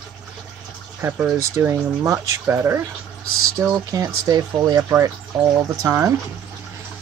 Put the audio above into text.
Pepper is doing much better. Still can't stay fully upright all the time.